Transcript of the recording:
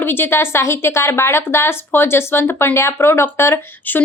વિજેતા સાહિત્યકાર બાળકદાસ ફો જસવંત પંડ્યા, પ્રો ડોક્ટર.